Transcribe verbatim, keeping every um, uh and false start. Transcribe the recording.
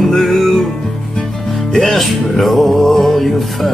Yes, but all you find.